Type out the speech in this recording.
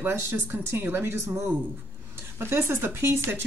Let's just continue. Let me just move. But this is the peace that